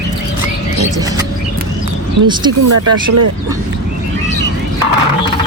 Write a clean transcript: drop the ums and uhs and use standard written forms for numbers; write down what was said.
এই যে মিষ্টি কুমড়াটা আসলে।